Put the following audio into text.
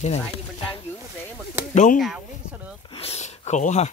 Cái này. Tại vì mình đang dưỡng cái rễ mà cứ đúng. Cào biết sao được. Khổ ha.